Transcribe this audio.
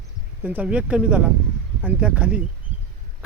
त्यांचा वेग कमी झाला आणि त्या खाली.